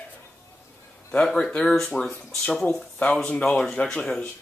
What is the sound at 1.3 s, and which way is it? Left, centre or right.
Speech, left.